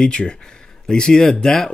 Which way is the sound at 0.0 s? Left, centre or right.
Left.